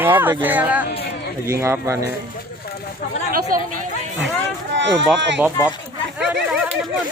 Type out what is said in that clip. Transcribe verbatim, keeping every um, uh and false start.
ออฟเด็กหญิงออฟ เด็กหญิงออฟวันนี้ เอาทรงนี้ไหม เออบ๊อบเอาบ๊อบบ๊อบ เออนี่แหละน้ำมัน